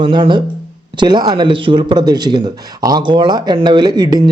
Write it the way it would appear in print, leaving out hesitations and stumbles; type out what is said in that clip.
എന്നാണ് ചില അനലിസ്റ്റുകൾ പ്രതീക്ഷിക്കുന്നത്. ആഗോള എണ്ണവില ഇടിഞ്ഞ.